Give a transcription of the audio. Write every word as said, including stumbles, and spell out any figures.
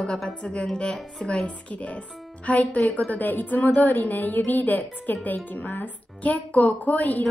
が抜群ですごい好きです。はい、ということでいつも通りね、指でつけていきます。結構濃い色。